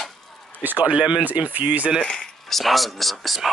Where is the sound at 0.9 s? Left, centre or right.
Centre.